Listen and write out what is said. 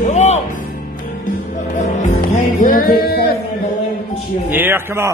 Come on! Came from a big family of 11 children. Yeah, come on.